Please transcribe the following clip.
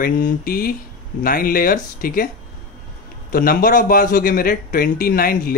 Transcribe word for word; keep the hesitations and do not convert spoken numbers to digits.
Twenty nine layers, ठीक है। तो number of bars हो गए मेरे ट्वेंटी नाइन।